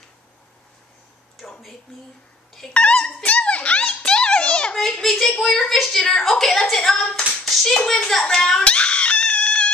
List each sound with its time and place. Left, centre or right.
2.7 s dog: left
5.0 s a child's voice: centre
8.6 s a sound: left